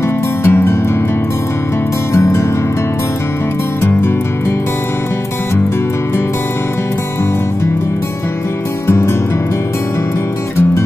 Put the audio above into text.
(no speech)